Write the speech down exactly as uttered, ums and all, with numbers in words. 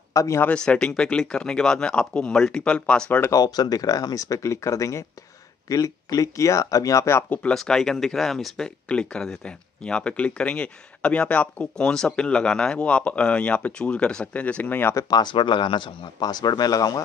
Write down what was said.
अब यहाँ पे सेटिंग पे क्लिक करने के बाद में आपको मल्टीपल पासवर्ड का ऑप्शन दिख रहा है, हम इस पर क्लिक कर देंगे। क्लिक क्लिक किया। अब यहाँ पे आपको प्लस का आइकन दिख रहा है, हम इस पर क्लिक कर देते हैं। यहाँ पे क्लिक करेंगे। अब यहाँ पे आपको कौन सा पिन लगाना है वो आप यहाँ पे चूज कर सकते हैं। जैसे कि मैं यहाँ पे पासवर्ड लगाना चाहूँगा, पासवर्ड मैं लगाऊंगा।